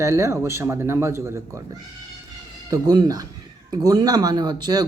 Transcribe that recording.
চাইলে অবশ্যই আমাদের নাম্বার যোগাযোগ করবেন। তো গুন্না, গুন্না মানে হচ্ছে।